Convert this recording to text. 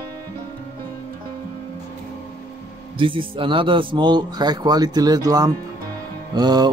This is another small high quality LED lamp.